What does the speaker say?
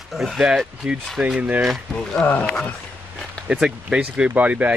With that huge thing in there. It's like basically a body bag.